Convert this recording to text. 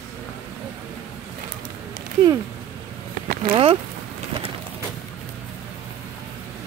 Huh?